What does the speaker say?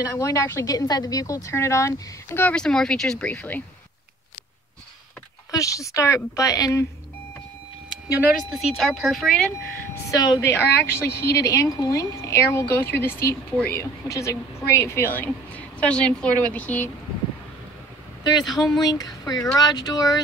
I'm going to actually get inside the vehicle, turn it on, and go over some more features briefly. Push the start button. You'll notice the seats are perforated, so they are actually heated and cooling. Air will go through the seat for you, which is a great feeling, especially in Florida with the heat. There is HomeLink for your garage door.